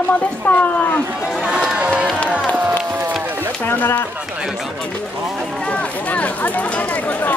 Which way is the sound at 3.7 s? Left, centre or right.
Left.